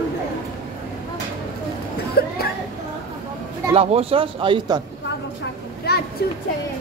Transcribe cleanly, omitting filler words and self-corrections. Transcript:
Las bolsas, ahí están. Vamos a comprar chuches.